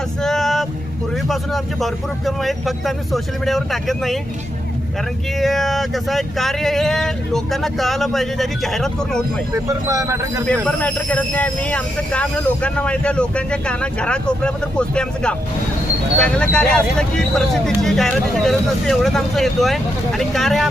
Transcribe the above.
असं पूर्वीपासून आमचे भरपूर उपक्रम आहेत, फक्त आम्ही सोशल मीडियावर टाकत नाही, कारण की कसं आहे, कार्य हे लोकांना कळालं पाहिजे, त्याची जाहिरात करून होत नाही. Paper matter. Paper matter करत नाही आम्ही. आमचं काम हे लोकांना माहिती आहे, लोकांच्या काना घरा कोपऱ्यापर्यंत पोहोचते आमचं काम. चांगलं कार्य असलं की प्रसिद्धीची, जाहिरातीची गरज नसते, एवढंच आमचा हेतू आहे. आणि कार्य.